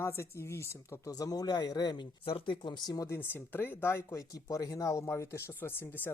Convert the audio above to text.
12,8. Тобто замовляй ремінь з артиклом 7173 Дайко, який по оригіналу мав іти 670.